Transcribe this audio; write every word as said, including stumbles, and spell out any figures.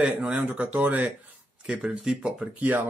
Non è un giocatore che per il tipo, per chi ha.